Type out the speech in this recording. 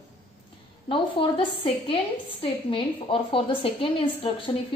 Now for the second statement or for the second instruction, if